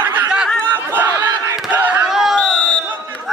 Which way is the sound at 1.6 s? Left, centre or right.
Right.